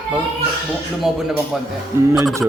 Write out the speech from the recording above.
Lumobo na bang konti? Medyo.